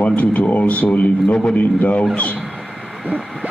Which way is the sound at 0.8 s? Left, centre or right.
Left.